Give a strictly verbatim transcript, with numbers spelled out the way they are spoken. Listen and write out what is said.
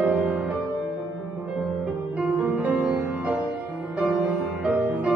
(no speech)